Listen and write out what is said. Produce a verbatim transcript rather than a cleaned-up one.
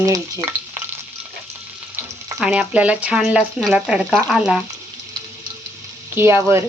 घ्यायचे आणि आपल्याला छान लसणाला तडका आला की यावर.